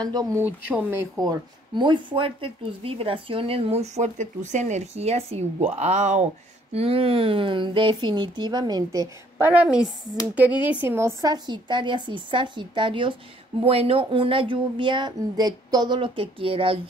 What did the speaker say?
Mucho mejor. Muy fuerte tus vibraciones, muy fuerte tus energías y wow. Definitivamente. Para mis queridísimos Sagitarias y Sagitarios, bueno, una lluvia de todo lo que quieras.